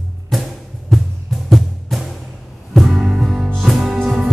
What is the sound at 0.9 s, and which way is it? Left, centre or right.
Music, centre.